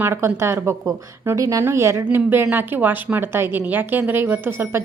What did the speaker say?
ಮಾಡ್ಕೊತಾ ಇರಬೇಕು. ನೋಡಿ, ನಾನು 2 ನಿಂಬೆಹಣ್ಣು ಹಾಕಿ ವಾಶ್ ಮಾಡ್ತಾ ಇದ್ದೀನಿ. ಯಾಕೆ ಅಂದರೆ ಇವತ್ತು ಸ್ವಲ್ಪ.